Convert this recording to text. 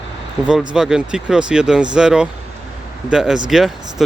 Volkswagen T-Cross 1.0 DSG.